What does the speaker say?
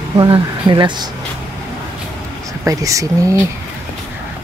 Wah, inilah sampai di sini.